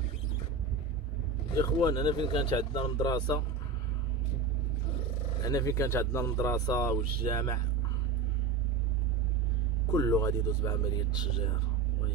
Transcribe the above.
اخوان، هنا فين كانت عندنا المدرسة، هنا فين كانت عندنا المدرسة والجامع، كله غادي يدوز بعملية التشجير.